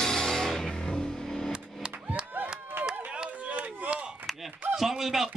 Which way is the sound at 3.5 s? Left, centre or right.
Right.